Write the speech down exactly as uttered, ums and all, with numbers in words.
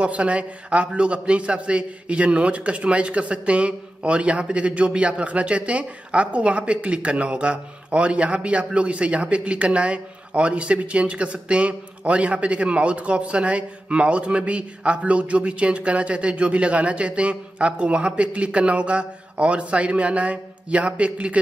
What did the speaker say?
Option है, आप लोग अपने हिसाब से ये नोज कस्टमाइज कर सकते हैं। और यहाँ पे देखिए जो भी आप रखना चाहते हैं आपको वहाँ पे क्लिक करना होगा। और यहाँ भी आप लोग इसे यहाँ पे क्लिक करना है और इसे भी चेंज कर सकते हैं। और यहाँ पे देखिए माउथ का ऑप्शन है, माउथ में भी आप लोग जो भी चेंज करना चाहते हैं, जो भी लगाना चाहते हैं, आपको वहाँ पे क्लिक करना होगा। और साइड में आना है, यहाँ पे क्लिक।